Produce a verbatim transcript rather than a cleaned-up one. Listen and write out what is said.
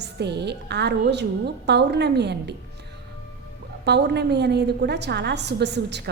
చూస్తే ఆ రోజు పౌర్ణమి అండి. పౌర్ణమి అనేది కూడా చాలా శుభసూచకం.